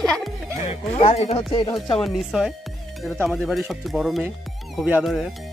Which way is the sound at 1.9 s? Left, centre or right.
Centre.